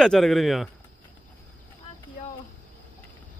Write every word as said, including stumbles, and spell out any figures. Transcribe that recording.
하잖아, 그러면. 아, 귀여워.